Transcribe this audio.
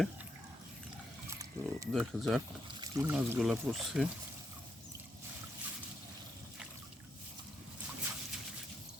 তো দেখা যাক কি মাছগুলা পড়ছে।